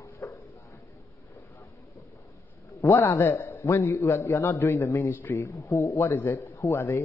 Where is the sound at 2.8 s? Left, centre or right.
Left.